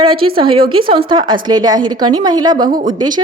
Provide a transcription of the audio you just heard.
मंडळाची सहयोगी संस्था असलेल्या हिरकणी महिला बहुउद्देशीय.